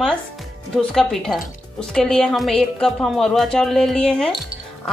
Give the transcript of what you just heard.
धुसका पीठा। उसके लिए हम 1 कप हम अरवा चावल ले लिए हैं।